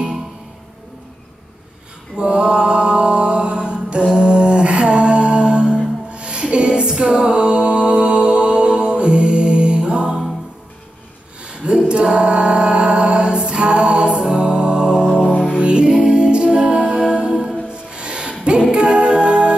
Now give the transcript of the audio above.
What the hell is going on? The dust has only just begun.